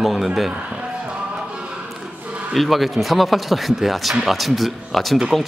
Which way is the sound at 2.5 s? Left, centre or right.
Centre.